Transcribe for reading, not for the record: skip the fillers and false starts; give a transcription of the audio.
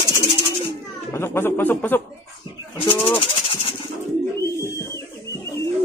Pasok, pasok, pasok, pasok. Pasok.